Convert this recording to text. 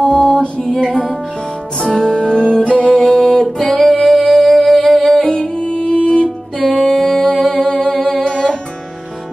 日へ連れて行って。